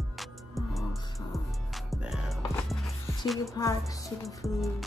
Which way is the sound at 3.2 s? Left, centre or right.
Centre.